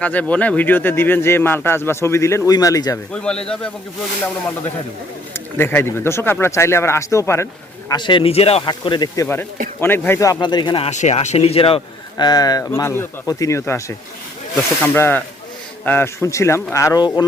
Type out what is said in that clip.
কাজে বনে ভিডিওতে দিবেন যে মালটা বা ছবি দিলেন ওই মালই যাবে, ওই মালে যাবে এবং কি প্রয়োজনে আমরা মালটা দেখাই দেবো। দেখাই দিবেন। দর্শক আপনারা চাইলে আবার আসতেও পারেন, আসে নিজেরাও হাট করে দেখতে পারেন। অনেক ভাই তো আপনাদের এখানে আসে আসে নিজেরাও মাল প্রতিনিয়ত আসে। দর্শক আমরা শুনছিলাম আরও অন্য।